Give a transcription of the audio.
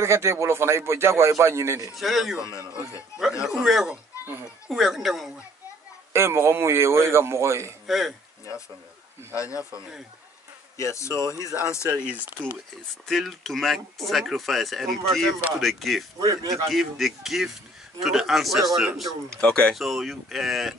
Terikɛ t'e bolo fana, i bɔ jagoya i b'a ɲini de. Sere yo. Faamuyana, ok. Uwe ko. Uwe ndemo. E ye mɔgɔ mun ye, o ye ka mɔgɔ ye. Eh. N y'a faamuya. Ah, n y'a faamuya. Yes, so his answer is to still to make sacrifice and give to the gift, the gift to the ancestors. Okay. So you.